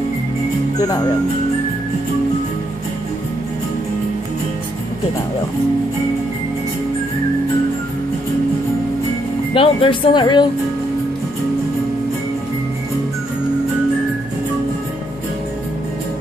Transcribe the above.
They're not real. They're not real. No, they're still not real.